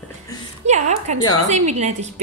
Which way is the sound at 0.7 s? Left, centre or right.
Centre.